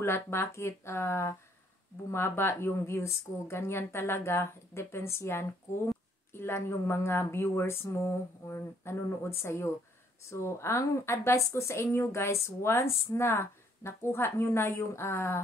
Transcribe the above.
Bakit bumaba yung views ko. Ganyan talaga, depends yan kung ilan yung mga viewers mo or nanonood sa'yo. So, ang advice ko sa inyo guys, once na nakuha nyo na yung